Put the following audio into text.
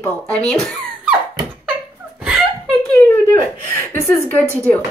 I mean, I can't even do it. This is good to do.